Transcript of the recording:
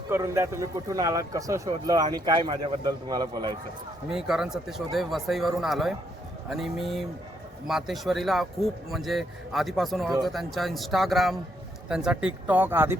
करून द्या, तुम्ही कुठून आलात, कसं शोधलं आणि काय माझ्याबद्दल तुम्हाला बोलायचं? मी करण सतीश होते, वसईवरून आलो आहे आणि मी मातेश्वरीला खूप म्हणजे आधीपासून ओळखतो. त्यांचा इंस्टाग्राम, त्यांचा टिकटॉक आधी.